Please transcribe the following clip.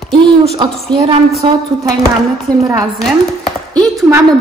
I już otwieram, co tutaj mamy tym razem. I tu mamy